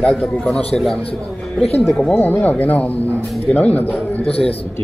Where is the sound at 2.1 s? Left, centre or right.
Left.